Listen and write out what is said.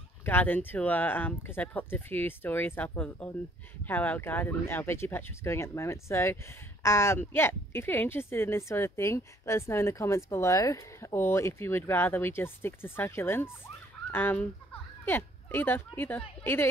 Garden tour, because I popped a few stories up on how our garden, our veggie patch was going at the moment. So yeah, if you're interested in this sort of thing, let us know in the comments below, or if you would rather we just stick to succulents. Yeah, either.